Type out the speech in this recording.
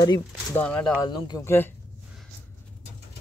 दाना डाल दूँ क्योंकि।